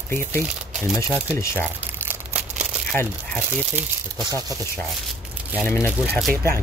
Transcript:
حقيقي لمشاكل الشعر، حل حقيقي لتساقط الشعر. يعني من أقول حقيقي عن.